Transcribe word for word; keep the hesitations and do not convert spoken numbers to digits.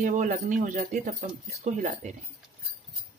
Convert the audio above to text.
वो अलग नहीं हो जाती तब हम इसको हिलाते रहें।